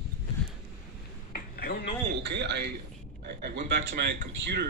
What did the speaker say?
I don't know, okay? I went back to my computer.